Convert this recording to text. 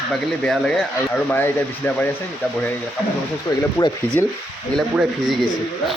বাগিলে বেয়া লাগে। আৰু মায়ে এতিয়া বিচনা পাৰি আছে। এতিয়া বঢ়িয়া কাপোৰ চাপোৰ চেঞ্জ কৰি, এইগিলা পূৰা ভিজিল, এইগিলা পূৰা ভিজি গৈছে।